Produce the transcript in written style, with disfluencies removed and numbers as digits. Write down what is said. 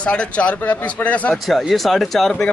4.5 रुपए का पीस पड़ेगा सर। अच्छा, ये 4.5 रुपए का।